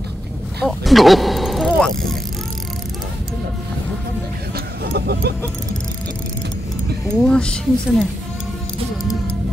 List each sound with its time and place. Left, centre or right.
0.6 s speech: centre
4.9 s a sound: right
7.2 s speech: centre